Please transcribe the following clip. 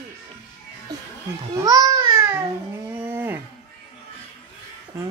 봐봐.